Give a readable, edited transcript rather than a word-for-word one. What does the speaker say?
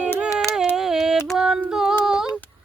রে বন্ধু।